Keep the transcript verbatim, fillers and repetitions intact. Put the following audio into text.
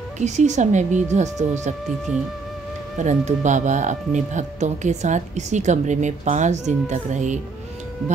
किसी समय भी ध्वस्त हो सकती थीं, परंतु बाबा अपने भक्तों के साथ इसी कमरे में पाँच दिन तक रहे।